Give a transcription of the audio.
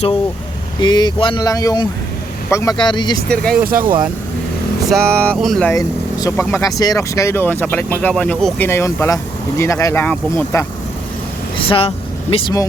So, ikuan na lang yung pag maka-register kayo sa kuan sa online. So pag maka-Xerox kayo doon sa balik magawa nyo, okay na yun pala. Hindi na kailangan pumunta sa mismong.